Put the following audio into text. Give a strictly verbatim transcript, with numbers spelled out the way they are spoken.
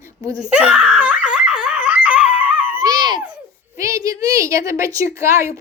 Буду це. Федь! Федь, іди, я тебе чекаю.